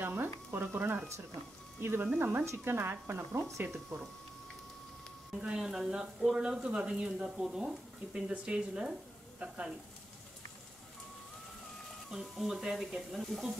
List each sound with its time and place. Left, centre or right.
0.0 s a sound: right
1.8 s speech: right
2.1 s speech: right
2.4 s a woman's voice: right
3.6 s speech: right
5.4 s speech: centre
12.1 s speech: centre